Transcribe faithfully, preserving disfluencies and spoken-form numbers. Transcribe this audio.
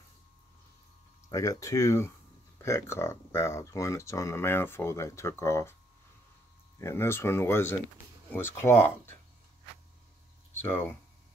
I got two petcock valves. One that's on the manifold I took off, and this one wasn't, was clogged. So